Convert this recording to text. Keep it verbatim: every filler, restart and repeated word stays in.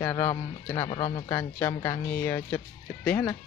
អារម្មណ៍ចំណាប់អារម្មណ៍ក្នុងការចិញ្ចឹមការងារជិតជិតផ្ទះណា។